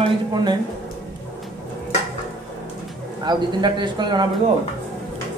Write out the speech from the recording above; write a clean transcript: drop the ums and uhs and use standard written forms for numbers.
କିଛି ପଡ଼ୁନାହିଁ। ଆଉ 2 3ଟା ଟେଷ୍ଟ କଲେ ଜଣାପଡ଼ିବ ଆଉ।